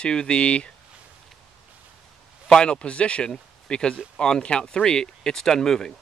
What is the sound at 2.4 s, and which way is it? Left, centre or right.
Speech, centre.